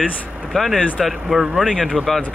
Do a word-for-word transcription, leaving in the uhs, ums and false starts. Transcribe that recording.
Is the plan is that we're running into a balance of